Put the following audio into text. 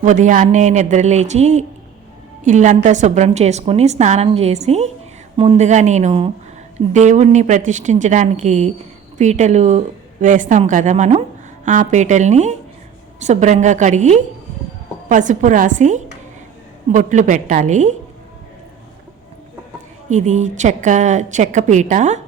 ఉదయాన్నే నిద్రలేచి ఇల్లంతా శుభ్రం చేసుకుని స్నానం చేసి ముందుగా నేను దేవుణ్ణి ప్రతిష్ఠించడానికి పీటలు వేస్తాం కదా మనం, ఆ పీటల్ని శుభ్రంగా కడిగి పసుపు రాసి బొట్లు పెట్టాలి. ఇది చెక్క పీట.